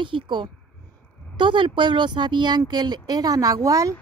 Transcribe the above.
México. Todo el pueblo sabían que él era nahual.